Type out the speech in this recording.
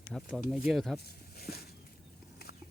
ครับตอนไม่เยอะครับ